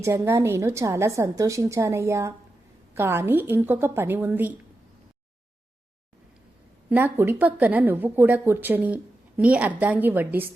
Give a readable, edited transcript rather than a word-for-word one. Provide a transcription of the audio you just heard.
నిజంగా నేను చాలా సంతోషించానయ్యా. కానీ ఇంకొక పని ఉంది. నా కుడి పక్కన నువ్వు కూడా కూర్చొని నీ అర్ధాంగి వడ్డిస్తూ.